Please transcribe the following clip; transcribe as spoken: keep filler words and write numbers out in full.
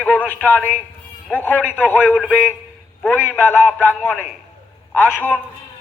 অনুষ্ঠানে মুখরিত হয়ে উঠবে বইমেলা প্রাঙ্গণে। আসুন।